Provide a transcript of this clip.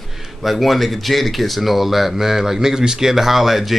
Like one nigga Jadakiss and all that, man. Like niggas be scared to holler at Jada.